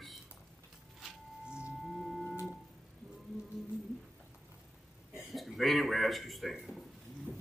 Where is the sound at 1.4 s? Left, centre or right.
Centre.